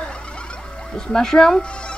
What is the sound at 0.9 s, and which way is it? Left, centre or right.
Speech, centre.